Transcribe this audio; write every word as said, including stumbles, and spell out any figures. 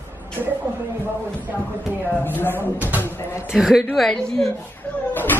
Peut-être qu'on peut y voir aussi un côté euh, T'es relou, Ali.